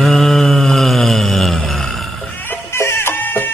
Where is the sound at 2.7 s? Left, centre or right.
Left.